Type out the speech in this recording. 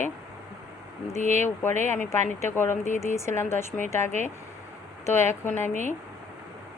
দিয়ে উপরে আমি পানিটা গরম দিয়ে দিয়েছিলাম 10 মিনিট আগে। তো এখন আমি